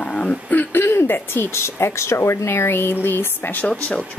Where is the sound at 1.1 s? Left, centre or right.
Left.